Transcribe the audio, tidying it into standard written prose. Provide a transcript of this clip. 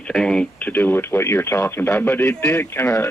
Anything to do with what you're talking about, but it did kind of.